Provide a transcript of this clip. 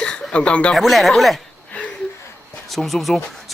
Am kam kam. Hai bu le, hai bu le. Sum, sum, sum.